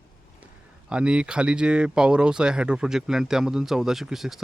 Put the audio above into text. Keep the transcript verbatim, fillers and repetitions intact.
आणि खाली जे पॉवर हाऊस आहे, hydro project plant, त्यामधून चौदाशे क्युसेक्सचा.